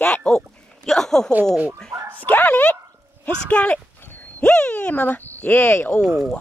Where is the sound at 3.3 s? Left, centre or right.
Left.